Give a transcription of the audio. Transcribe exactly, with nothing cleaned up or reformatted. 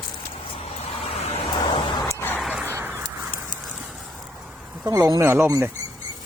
ต้องลงเหนือลมดิ